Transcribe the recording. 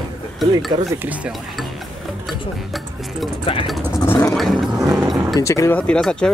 El carro es de Cristian, güey. Pinche Cris, vas a tirar esa cheve.